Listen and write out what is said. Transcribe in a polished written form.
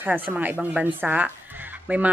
Sa mga ibang bansa. May mga